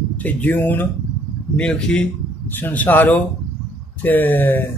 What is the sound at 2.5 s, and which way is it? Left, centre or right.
Speech, left.